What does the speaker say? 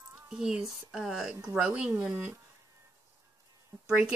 He's growing and breaking.